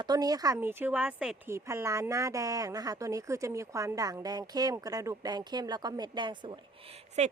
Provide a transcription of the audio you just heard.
ต้นนี้ค่ะมีชื่อว่าเศรษฐีพันล้านหน้าแดงนะคะ ตัวนี้คือจะมีความด่างแดงเข้ม กระดูกแดงเข้มแล้วก็เม็ดแดงสวยเศรษ